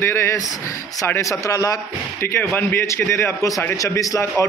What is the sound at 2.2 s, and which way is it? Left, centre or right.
A man's voice, left.